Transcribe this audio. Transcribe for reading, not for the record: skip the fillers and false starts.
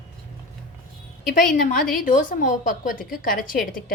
இப்போ இந்த மாதிரி தோசை மாவு பக்குவத்துக்கு கரைச்சி எடுத்துக்கிட்டாச்சு.